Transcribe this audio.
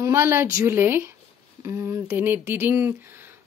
མ་ལ་ཇུ་ལེ། ཏེ་ནེ་དེ་རིང་